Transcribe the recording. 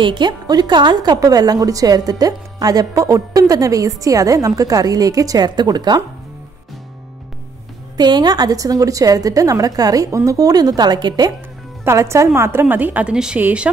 ഒരു 1/4 കപ്പ് വെള്ളം കൂടി ചേർത്തിട്ട് അരപ്പ് ഒട്ടും തന്നെ വേസ്റ്റ് ചെയ്യാതെ നമുക്ക് കറിയിലേക്ക് ചേർത്ത് കൊടുക്കാം. തേങ്ങ അരച്ചതും കൂടി ചേർത്തിട്ട് നമ്മുടെ കറി ഒന്നുകൂടി ഒന്ന് തിളക്കട്ടെ. തിളച്ചാൽ മാത്രം മതി. അതിനുശേഷം